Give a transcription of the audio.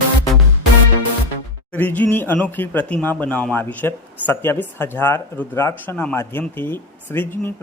શ્રીજીની અનોખી પ્રતિમા બનાવવામાં આવી છે. 27,000 રુદ્રાક્ષના માધ્યમથી શ્રીજીની.